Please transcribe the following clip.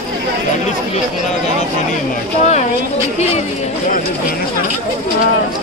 40 kilo सोना का दाना पानी है हमारे। कहाँ है? दिख ही नहीं रही है। हाँ।